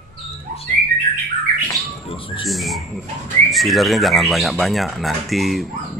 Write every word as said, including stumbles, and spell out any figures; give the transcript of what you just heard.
Bisa. Langsung sini. Sealernya jangan banyak-banyak, nanti.